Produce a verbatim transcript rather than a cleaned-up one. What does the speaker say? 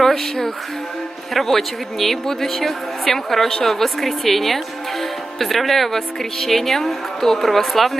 Хороших рабочих дней будущих. Всем хорошего воскресенья. Поздравляю вас с крещением, кто православный.